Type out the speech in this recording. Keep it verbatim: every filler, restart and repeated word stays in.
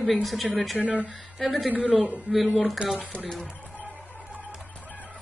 Being such a great trainer, everything will, will work out for you.